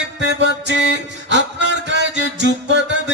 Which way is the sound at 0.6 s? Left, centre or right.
Right.